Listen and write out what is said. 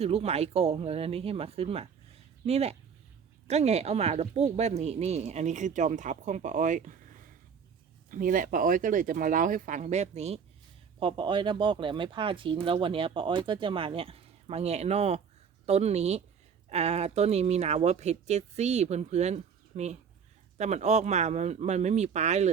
คือลูกไม้กองแล้วนะนี่ให้มาขึ้นมา นี่แหละ ก็แงะเอามาแล้วปลูกแบบนี้นี่ อันนี้คือจอมทัพของป้าอ้อย นี่แหละป้าอ้อยก็เลยจะมาเล่าให้ฟังแบบนี้ พอป้าอ้อยได้บอกแล้วไม่พลาดชิ้นแล้ววันนี้ป้าอ้อยก็จะมาเนี่ย มาแงะนอต้นนี้ ต้นนี้มีนามว่าเพชรเจสซี่เพื่อนๆนี่ แต่มันออกมามันไม่มีป้ายเลย